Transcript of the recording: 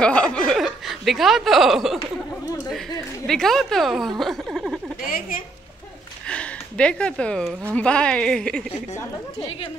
आप दिखाओ तो, दिखाओ तो, देखो तो, बाय। ठीक है।